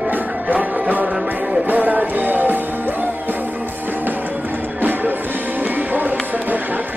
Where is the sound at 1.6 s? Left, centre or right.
Right.